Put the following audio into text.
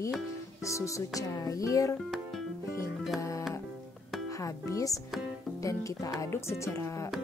Susu cair hingga habis dan kita aduk secara